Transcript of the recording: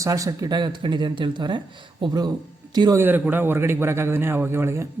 Short circuit ಆಗಿ ಹತ್ಕೊಂಡಿದೆ ಅಂತ ಹೇಳ್ತಾರೆ. ಒಬ್ಬರು ತೀರೋಗಿದ್ದಾರೆ ಕೂಡ, ಹೊರಗಡೆಗೆ ಬರೋಕ್ಕಾಗದೇ ಆ ಹೊಗೆ ಒಳಗೆ.